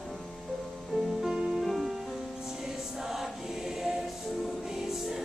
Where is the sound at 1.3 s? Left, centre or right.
Right.